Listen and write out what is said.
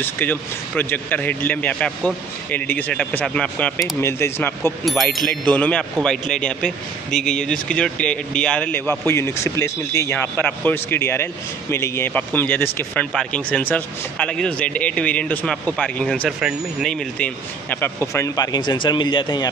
इसके जो projector headlamp यहाँ पे आपको LED के सेटअप के साथ में आपको यहाँ पे मिलते हैं, जिसमें आपको वाइट लाइट दोनों में आपको वाइट लाइट यहाँ पे दी गई है। जिसकी जो DRL है वो आपको यूनिक सी प्लेस मिलती है, यहाँ पर आपको इसकी DRL मिलेगी। यहाँ पर आपको मिल जाती है इसके front parking sensor. हालांकि जो Z8 variant उसमें आपको parking sensor front में नहीं मिलते हैं, यहाँ पे आपको front parking sensor मिल जाते हैं। यहाँ।